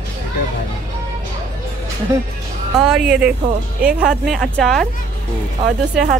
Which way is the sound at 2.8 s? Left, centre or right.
Centre.